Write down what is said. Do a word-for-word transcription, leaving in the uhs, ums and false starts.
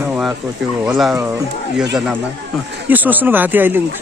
उहाँको त्यो होला योजनामा। यो सोच्नु भएको थियो अहिले।